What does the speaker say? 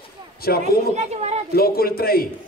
Și acum, locul 3.